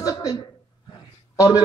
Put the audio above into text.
सकते हैं। और मेरे